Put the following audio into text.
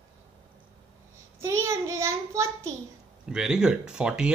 340. Very good. 48.